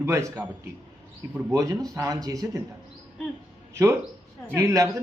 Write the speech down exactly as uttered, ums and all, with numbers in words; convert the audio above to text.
Boys కాబట్టి ఇప్పుడు భోజనం స్నానం చేసే తింటారు. షూర్? నీళ్ళు లేకపోతే.